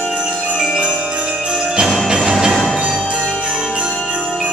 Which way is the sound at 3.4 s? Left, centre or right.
Centre.